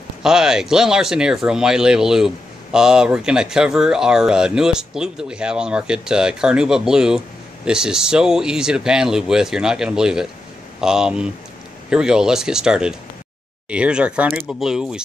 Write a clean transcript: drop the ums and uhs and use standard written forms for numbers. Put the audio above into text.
Hi, Glenn Larson here from White Label Lube. We're going to cover our newest lube that we have on the market, Carnauba Blue. This is so easy to pan lube with, you're not going to believe it. Here we go, let's get started. Here's our Carnauba Blue. We